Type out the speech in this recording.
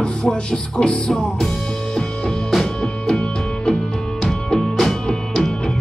Foi jusqu'au sang.